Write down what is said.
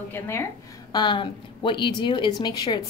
In there. What you do is make sure it's